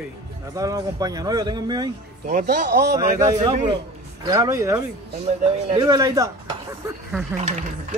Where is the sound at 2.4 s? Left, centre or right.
Right.